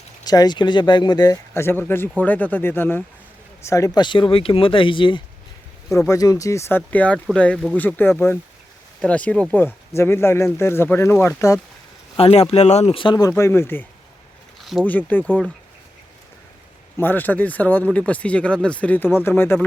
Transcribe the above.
40 किलोच्या बॅगमध्ये आहे. अशा प्रकारची खोड आहेत आता देताना. 550 रुपये किंमत आहे हिची. रोपाची उंची 7 ते 8 फूट आहे, बघू शकतोय आपण. तर अशी रोपं जमिनीत लागल्यानंतर झपाट्यानं वाढतात आणि आपल्याला नुकसान भरपाई मिळते. बघू शकतोय खोड. महाराष्ट्रातील सर्वात मोठी 35 एकरात नर्सरी. तुम्हाला तर माहीत आहे आपलं.